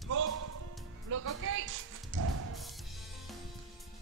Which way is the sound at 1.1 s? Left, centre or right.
Right.